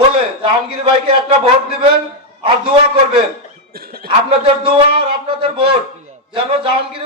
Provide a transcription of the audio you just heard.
বলে জাহাঙ্গীর ভাইকে একটা ভোট দিবেন আর দোয়া করবেন। আপনাদের দোয়া আর আপনাদের ভোট যেন জাহাঙ্গীর।